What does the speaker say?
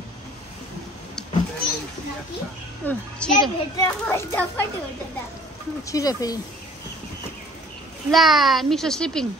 छिटो। भित्र बस्दा पनि हुँदैन। छिटो फेरि। ला, मिक्सो स्लिपिङ।